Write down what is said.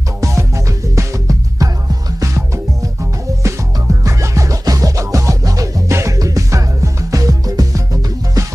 (no speech)